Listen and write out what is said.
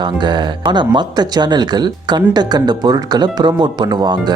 ஆனா மத்த சேனல்கள் கண்ட கண்ட பொருட்களை ப்ரமோட் பண்ணுவாங்க.